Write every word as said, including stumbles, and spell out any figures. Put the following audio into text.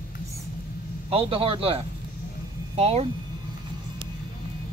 Hold the hard left. Forward.